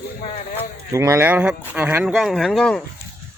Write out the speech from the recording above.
ลุงมาแล้วนะครับเอาหันกล้องหันกล้อง